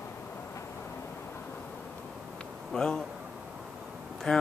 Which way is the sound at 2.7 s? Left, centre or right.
Centre.